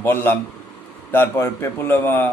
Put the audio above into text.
বললাম। তারপর পেপিলোমা।